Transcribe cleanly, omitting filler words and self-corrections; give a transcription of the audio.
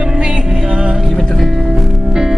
Mía.